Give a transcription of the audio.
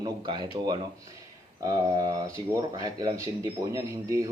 Kahit ho ano, siguro kahit ilang sindi po niyan, hindi.